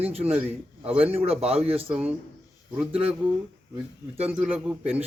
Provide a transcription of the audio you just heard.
ఉన్నది అవన్నీ కూడా బాగు చేస్తాము. వృద్ధులకు, వితంతువులకు పెన్షన్.